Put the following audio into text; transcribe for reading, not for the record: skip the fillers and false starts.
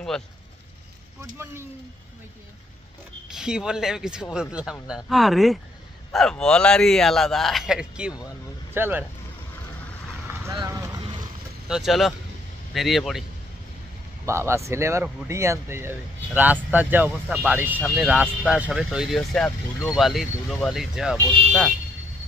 বল। Good morning সবাইকে। কি বললে আমি কিছু বুঝলাম না। আরে আর বলারই আলাদা, কি বলবো। চল বেটা, তো চলো বেরিয়ে পড়ি। বাবা ছেলে এবার হুডি আনতে যাবে। রাস্তার যা অবস্থা, বাড়ির সামনে রাস্তা সবে তৈরি হচ্ছে, আর ধুলো বালি ধুলো বালি যা অবস্থা।